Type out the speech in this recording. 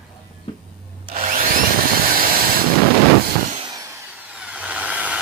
(no speech)